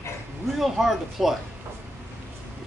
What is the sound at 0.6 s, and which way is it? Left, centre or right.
Speech, centre.